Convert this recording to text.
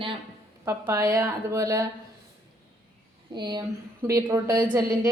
പപ്പായ, അതുപോലെ ഈ ബീട്രൂട്ട് ജെല്ലിന്റെ.